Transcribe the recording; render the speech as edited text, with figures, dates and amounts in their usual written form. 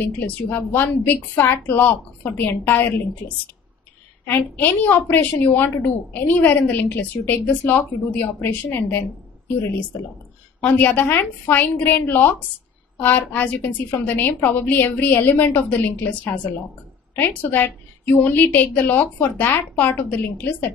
Linked list. You have one big fat lock for the entire linked list. And any operation you want to do anywhere in the linked list, you take this lock, you do the operation, and then you release the lock. On the other hand, fine-grained locks are, as you can see from the name, probably every element of the linked list has a lock, right? So that you only take the lock for that part of the linked list that